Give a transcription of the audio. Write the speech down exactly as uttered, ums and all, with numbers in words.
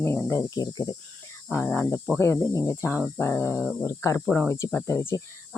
வந்து அதுக்கு இருக்குது. அந்த புகையை வந்து நீங்கள் சா ப ஒரு கற்பூரம் வச்சு பற்ற வச்சு.